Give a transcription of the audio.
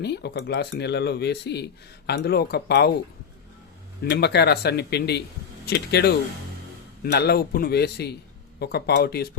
ఒక గ్లాసు నీళ్ళలో వేసి అందులో ఒక పావు నిమ్మకాయ రసాన్ని పిండి చిటికెడు నల్ల ఉప్పును వేసి ఒక పావు టీ స్పూన్.